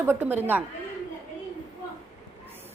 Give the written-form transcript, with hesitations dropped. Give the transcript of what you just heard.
பட்டும் இருந்தாங்க.